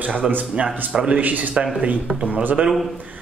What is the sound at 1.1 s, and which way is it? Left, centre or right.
Speech, right.